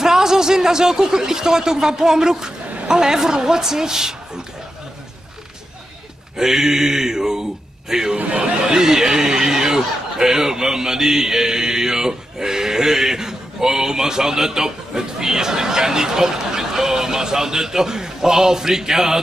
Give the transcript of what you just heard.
Vrouw zou zijn, dan zou ik ook het licht uitdoen van Poombroek. Allee, verrood zeg. Hey ho, hey ho, mama die hey ho, hey ho, mama die hey ho, hey hey. Oma's aan de top, het feest het kan niet op, met oma's aan de top. Afrika.